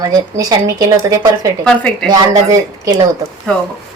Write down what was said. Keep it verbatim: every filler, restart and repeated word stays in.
म्हणजे निशान मी केलं होतं ते परफेक्ट आहे. मी Perfect आहे, हो, अंदाजे केलं होतं. हो हो.